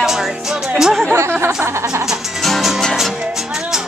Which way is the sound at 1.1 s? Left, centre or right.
Right.